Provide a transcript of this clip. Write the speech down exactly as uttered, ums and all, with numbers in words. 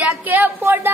के।